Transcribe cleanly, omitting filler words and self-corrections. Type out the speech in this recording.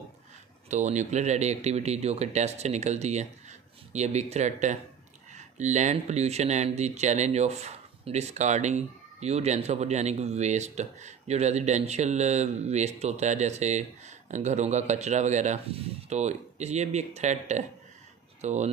तो nuclear radio activity जो कि टेस्ट से निकलती है, ये बिग थ्रेट है। Land pollution and the challenge of discarding huge anthropogenic waste, जो रेजिडेंशियल वेस्ट होता है जैसे घरों का कचरा वगैरह, तो ये भी एक थ्रेट है। तो।